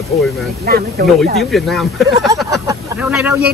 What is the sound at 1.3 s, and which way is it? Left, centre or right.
Speech, centre.